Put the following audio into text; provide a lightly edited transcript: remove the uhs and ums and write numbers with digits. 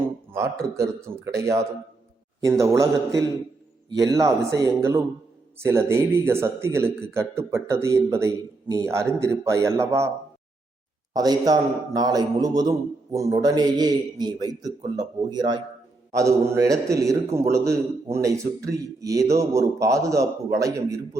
மாற்று கருத்தும் கிடையாது. இந்த உலகத்தில் எல்லா விஷயங்களும் சில தெய்வீக சக்திகளுக்கு கட்டுப்பட்டது என்பதை நீ அறிந்திருப்பாய் அல்லவா? அதைத்தான் நாளை முழுவதும் உன்னுடனேயே நீ வைத்துக் கொள்ளப் போகிறாய். அது உன்னிடத்தில் இருக்கும் பொழுது உன்னை சுற்றி ஏதோ ஒரு பாதுகாப்பு வளையம் இருப்பது.